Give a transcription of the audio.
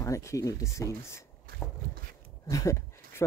Chronic kidney disease.